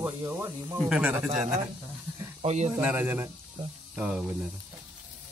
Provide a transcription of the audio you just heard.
Iya, wan, ieu mah. Mana rajana? Oh iya. Mana rajana? Oh, benar.